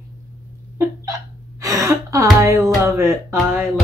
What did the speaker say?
I love it. I love